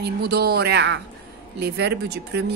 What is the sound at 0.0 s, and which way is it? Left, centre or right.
A woman's voice, right.